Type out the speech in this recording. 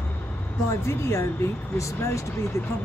By video link was supposed to be the